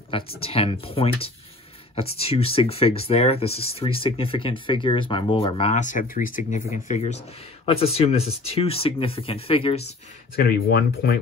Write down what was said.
That's 10 point. That's 2 sigfigs there. This is 3 significant figures. My molar mass had 3 significant figures. Let's assume this is 2 significant figures. It's going to be 1.1.